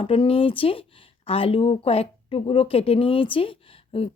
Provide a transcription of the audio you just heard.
মটর নিয়েছি, আলু কয়েক টুকরো কেটে নিয়েছি।